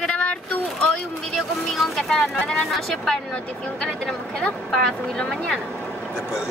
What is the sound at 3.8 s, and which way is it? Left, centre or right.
A woman's voice, centre.